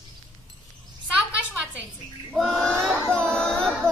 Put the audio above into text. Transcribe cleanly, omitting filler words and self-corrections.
सावकाश वाचायचं. ब.